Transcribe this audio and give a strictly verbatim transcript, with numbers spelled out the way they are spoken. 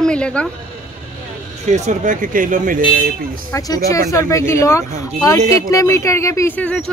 मिलेगा? छह सौ रुपए के किलो मिलेगा ये पीस। अच्छा, छह सौ रुपए किलो। हाँ। और कितने मीटर के पीसेस है?